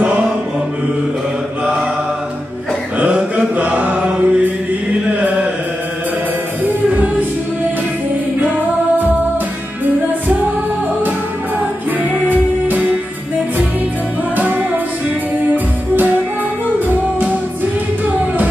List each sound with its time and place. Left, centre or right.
3.0 s mantra: right
12.3 s music: right
14.3 s music: right